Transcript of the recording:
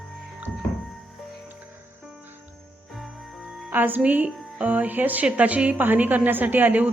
आज मी ह्या शेताची पाहणी करण्यासाठी आले होते.